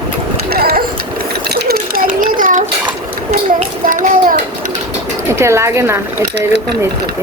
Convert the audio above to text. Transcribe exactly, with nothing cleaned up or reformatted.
এটা লাগে না, এটা এরকমই থাকে।